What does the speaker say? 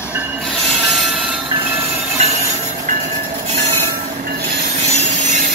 (no speech)